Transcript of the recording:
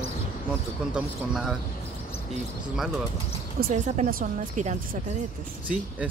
No contamos con nada y pues es malo, ¿verdad? Ustedes apenas son aspirantes a cadetes. Sí.